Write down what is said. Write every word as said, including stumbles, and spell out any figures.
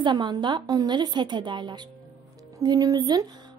Zamanda onları fethederler. Günümüzün